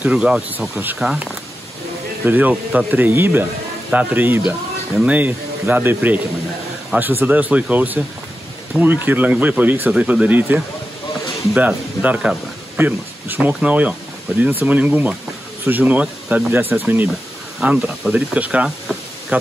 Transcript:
Turiu gauti sau kažką, todėl ta trejybė, jinai veda į priekį mane. Aš visada jos laikausi, puikiai ir lengvai pavyksta tai padaryti, bet dar kartą, pirmas, išmokt naujo, padidint sąmoningumą, sužinot tą didesnę asmenybę. Antra, padaryt kažką, ką